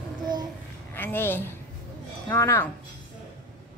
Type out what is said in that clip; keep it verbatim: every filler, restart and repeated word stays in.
Ăn đi. Ngon không?